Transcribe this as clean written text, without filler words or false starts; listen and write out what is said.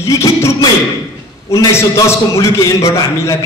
लिखित रूपमै 1910 को मुलुकी ऐनबाट हामीलाई।